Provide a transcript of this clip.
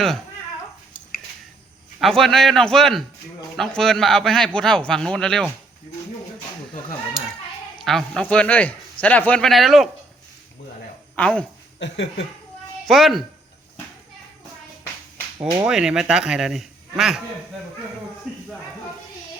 อ เอาเฟิร์นเอ้ยน้องเฟิร์น น้องเฟิร์นมาเอาไปให้ผู้เฒ่าฝั่งนู้นเร็วๆเอาน้องเฟิร์นเอ้ยใส่ละเฟิร์นไปไหนแล้วลูก เมื่อแล้ว เอา เฟิร์น โอ้ยนี่ไม่ตักให้แล้วนี่มา